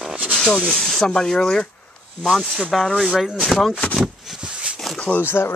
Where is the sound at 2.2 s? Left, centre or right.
Centre.